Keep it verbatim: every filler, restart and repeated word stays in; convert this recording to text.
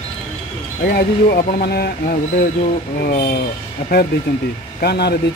ଆଜ୍ଞା, ଆଜି ଯେଉଁ ଆପଣମାନେ ଗୋଟେ ଯେଉଁ F I R ଦେଇଛନ୍ତି, କାହା ନାଁରେ ଦେଇଛନ୍ତି?